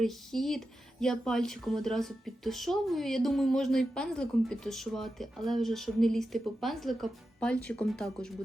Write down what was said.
Перехід. Я пальчиком одразу підтушовую. Я думаю, можна і пензликом підтушувати, але вже щоб не лізти по пензлика, пальчиком також буде.